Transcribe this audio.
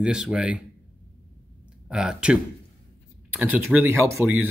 This way, 2. And so it's really helpful to use